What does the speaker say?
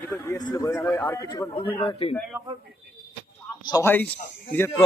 দিয়ে এসেছিল বলে, নাহলে আর কিছুক্ষণ 2 মিনিট মানে ট্রেন। সবাই নিজের।